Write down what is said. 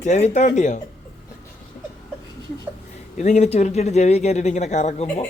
ചെവിത്തോണ്ടിയോ? ഇതിങ്ങനെ ചുരുട്ടിയിട്ട് ചെവി കയറ്റിട്ട് ഇങ്ങനെ കറക്കുമ്പോൾ.